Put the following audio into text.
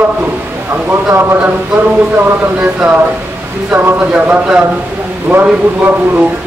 Waktu anggota Badan Permusyawaratan Desa sisa masa jabatan 2020.